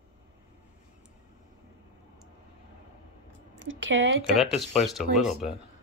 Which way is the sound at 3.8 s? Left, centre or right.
Right.